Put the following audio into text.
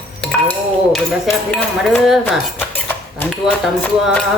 โอ้เป็นตาแซ่บพี่น้องมาเด้อค่ะ ตำตัวตำตัว